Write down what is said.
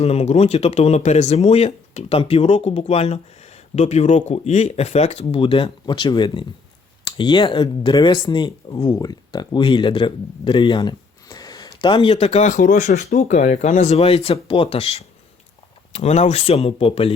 Ґрунті, тобто воно перезимує, там півроку буквально, до півроку, і ефект буде очевидний. Є древесний вуголь, так, вугілля дерев'яне. Там є така хороша штука, яка називається поташ. Вона у всьому попелі.